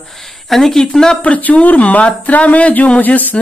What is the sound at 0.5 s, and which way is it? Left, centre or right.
Speech, centre.